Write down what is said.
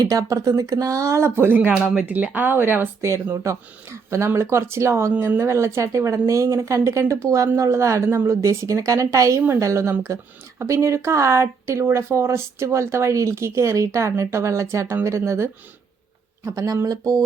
അപ്പുറത്ത് നിൽക്കുന്ന ആളെ പോലും കാണാൻ പറ്റില്ല, ആ ഒരു അവസ്ഥയായിരുന്നു കേട്ടോ. അപ്പോൾ നമ്മൾ കുറച്ച് ലോങ്ങിന്ന് വെള്ളച്ചാട്ടം ഇവിടെ നിന്നേ ഇങ്ങനെ കണ്ട് കണ്ട് പോകാം എന്നുള്ളതാണ് നമ്മൾ ഉദ്ദേശിക്കുന്നത്. കാരണം ടൈം ഉണ്ടല്ലോ നമുക്ക്. അപ്പോൾ ഇനി ഒരു കാട്ടിലൂടെ ഫോറസ്റ്റ് പോലത്തെ വഴിയിലേക്ക് കയറിയിട്ടാണ് കേട്ടോ വെള്ളച്ചാട്ടം വരുന്നത്. അപ്പം നമ്മൾ.